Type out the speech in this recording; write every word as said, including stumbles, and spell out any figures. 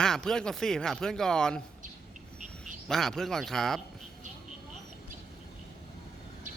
หาเพื่อนก่อนสิมาหาเพื่อนก่อน มาหาเพื่อนก่อนครับ